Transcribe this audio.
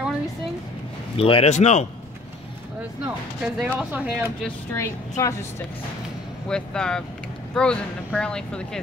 One of these things? Let us know. Let us know, because they also have just straight sausage sticks with frozen, apparently for the kids.